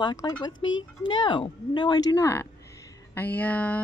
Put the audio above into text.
Blacklight with me? No, no, I do not. I